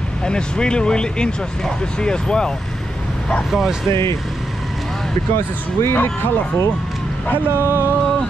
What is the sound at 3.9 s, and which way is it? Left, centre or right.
Speech, left.